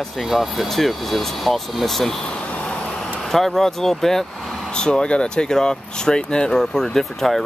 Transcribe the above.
Tank off of it too, because it was also missing. Tie rod's a little bent, so I gotta take it off, straighten it, or put a different tie.